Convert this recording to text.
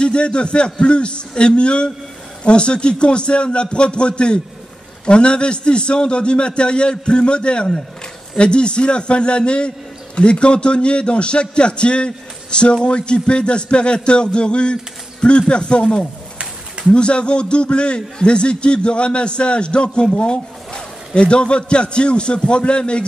Décidé de faire plus et mieux en ce qui concerne la propreté, en investissant dans du matériel plus moderne. Et d'ici la fin de l'année, les cantonniers dans chaque quartier seront équipés d'aspirateurs de rue plus performants. Nous avons doublé les équipes de ramassage d'encombrants et dans votre quartier où ce problème est